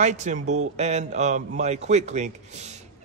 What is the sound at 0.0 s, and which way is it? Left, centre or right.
Speech, centre.